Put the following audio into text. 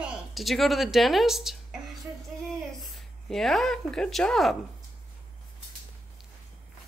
Did you go to the dentist? Yeah, good job.